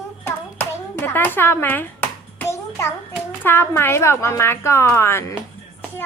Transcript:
เดต้าชอบไหม ชอบไหมบอกมามาก่อน